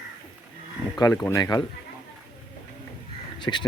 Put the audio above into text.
முக்காலுக்கு 1.25, 16.